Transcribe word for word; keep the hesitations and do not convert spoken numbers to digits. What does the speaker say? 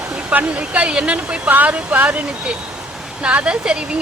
நீ பண்ணு என்னன்னு போய் பாரு பாருன்னுச்சு. நான் தான் சரி இவங்க.